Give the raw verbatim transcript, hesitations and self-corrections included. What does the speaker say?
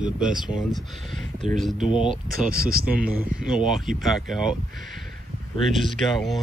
The best ones. There's a DeWalt Tough System, the Milwaukee Packout. Ridge has got one.